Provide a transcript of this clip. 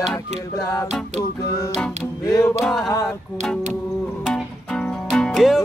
Quebrado tocando no meu barraco. Eu